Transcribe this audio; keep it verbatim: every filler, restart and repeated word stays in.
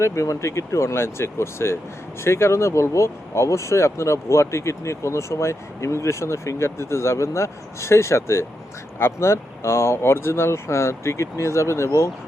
বিমান টিকিটটি online check করছে। সেই কারণে বলবো, অবশ্যই আপনারা ভুয়া টিকিট নিয়ে কোনো সময় ইমিগ্রেশনে ফিঙ্গার দিতে যাবেন না। সেই সাথে আপনার অরিজিনাল টিকিট নিয়ে যাবেন এবং।